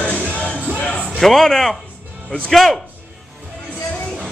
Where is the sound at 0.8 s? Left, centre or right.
Left.